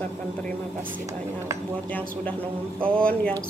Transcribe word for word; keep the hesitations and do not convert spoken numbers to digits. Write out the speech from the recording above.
Ucapkan terima kasih banyak buat yang sudah nonton, yang